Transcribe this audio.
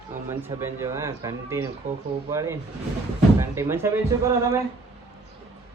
મનસાબેન જો, હા, ઘંટીને ખોખું ઉપાડી ઘંટી. મનસાબેન, શું કરો તમે?